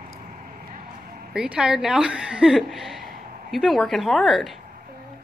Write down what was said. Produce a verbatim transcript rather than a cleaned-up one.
Are you tired now? You've been working hard.